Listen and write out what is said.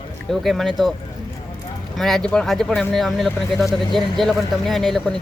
એવું કંઈ મને તો મને આજે પણ અમને લોકોને કહેતો હતો કે જે લોકોને તમને હોય ને એ લોકોની.